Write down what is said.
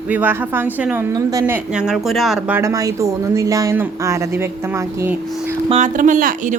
വിവാഹ ഫംഗ്ഷൻ ഒന്നും തന്നെ ഞങ്ങൾക്കൊരു ആർഭാടമായി തോന്നുന്നില്ല എന്നും ആരതി വ്യക്തമാക്കി. മാത്രമല്ല,